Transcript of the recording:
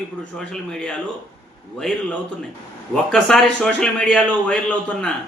ఇప్పుడు సోషల్ మీడియాలో వైరల్ అవుతున్నాయి. ఒక్కసారి సోషల్ మీడియాలో వైరల్ అవుతున్న.